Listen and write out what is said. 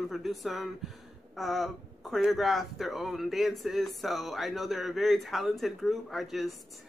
Produce them, choreograph their own dances. So I know they're a very talented group. I just